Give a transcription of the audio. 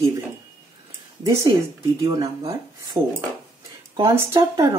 Given. This is video number 4. Construct a